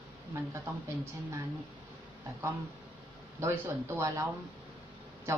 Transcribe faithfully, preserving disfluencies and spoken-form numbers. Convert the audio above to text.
มันก็ต้องเป็นเช่นนั้น แต่ก็ โดยส่วนตัวแล้วจะ